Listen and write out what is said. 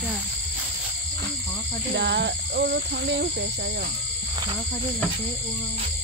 Đã ô lô thằng đen về sao rồi? Khó khó đây là cái ô.